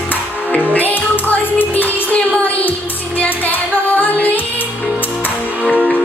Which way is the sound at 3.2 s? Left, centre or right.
Left.